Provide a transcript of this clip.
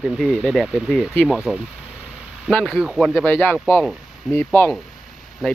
เต็มที่ได้แดดเต็มที่ที่เหมาะสม นั่นคือควรจะไปย่างป้องมีป้อง ใน